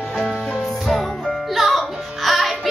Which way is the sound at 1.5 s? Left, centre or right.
Centre.